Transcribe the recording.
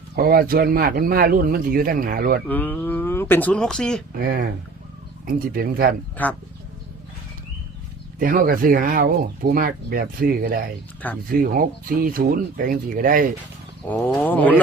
เพราะว่าส่วนมากมันมารุ่นมันสิอยู่ทางหน้ารถ เป็น 064 เออ มันสิเป็นจั่งซั้น ครับ แต่เฮาก็ซื้อหาเอา ผู้มักแบบซื้อก็ได้ ครับ สิซื้อ 640 ไปจั่งซี้ก็ได้ โอ้ หมุน